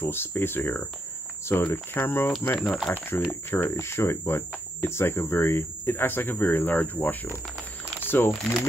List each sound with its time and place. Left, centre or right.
0.0 s speech: left
3.7 s speech: left